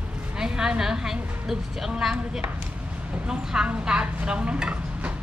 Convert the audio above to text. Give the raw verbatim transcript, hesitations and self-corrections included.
ហើយហើយនៅហាញ់ដុសឆ្អឹងឡើងទៅទៀតក្នុងថង់កើតម្ដងនោះ។